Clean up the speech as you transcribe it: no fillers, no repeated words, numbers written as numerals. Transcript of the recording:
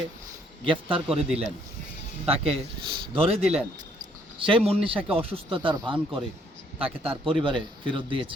গ্রেফতার করে দিলেন, তাকে ধরে দিলেন। সেই মুন্নিশাকে অসুস্থতার ভান করে তাকে তার পরিবারে ফেরত দিয়েছে।